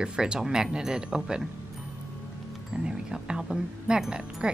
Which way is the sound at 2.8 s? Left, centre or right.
Centre.